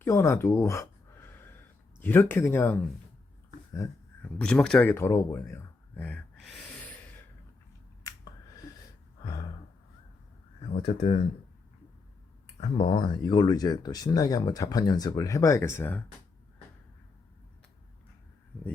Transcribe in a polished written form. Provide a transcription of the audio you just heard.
끼워놔도 이렇게 그냥, 예? 무지막지하게 더러워 보이네요. 예. 어쨌든 한번 이걸로 이제 또 신나게 한번 자판 연습을 해봐야겠어요.